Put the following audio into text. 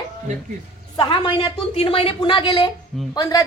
6 महिन्यातून 3 महिने पुन्हा गेले. 15.